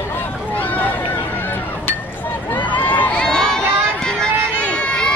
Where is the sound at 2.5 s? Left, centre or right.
Left.